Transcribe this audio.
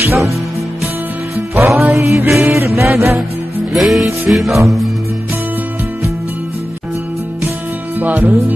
Pay ver mənə, leytenant. Barış.